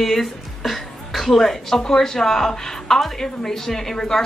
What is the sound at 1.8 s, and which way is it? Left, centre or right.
Speech, left.